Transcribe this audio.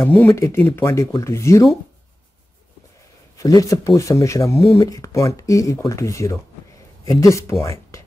Moment at any point equal to 0. So let's suppose summation of moment at point A equal to 0 at this point.